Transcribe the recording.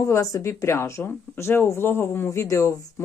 Замовила собі пряжу. Вже у влоговому відео в